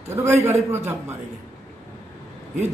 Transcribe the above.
কেনেকুৱা সি গাড়ীৰ পৰা জাম্প মাৰিলে। সি।